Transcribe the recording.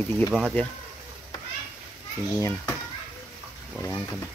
Tinggi banget ya tingginya nah. Bayangkan.